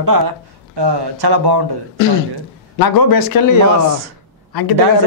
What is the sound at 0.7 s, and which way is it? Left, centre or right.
Speech, right.